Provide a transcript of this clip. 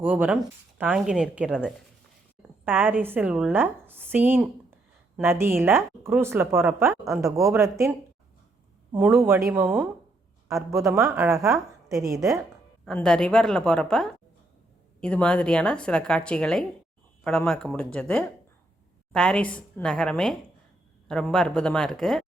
கோபுரம் தாங்கி நிற்கிறது. பாரிஸில் உள்ள சீன் நதியில் க்ரூஸில் போகிறப்ப அந்த கோபுரத்தின் முழு வடிவமும் அற்புதமாக அழகாக தெரியுது. அந்த ரிவரில் போகிறப்ப இது மாதிரியான சில காட்சிகளை படமாக்க முடிஞ்சது. பாரிஸ் நகரமே ரொம்ப அற்புதமாக இருக்குது.